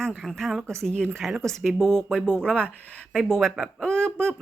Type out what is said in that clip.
างข้างทางแล้วก็สิยืนขายแล้วก็สิไปโบกไปโบกแล้วว่าไปโบกแบบเออปึ๊บ